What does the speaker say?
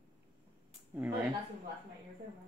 Anyway. Oh, that's gonna blast my ears. Never mind.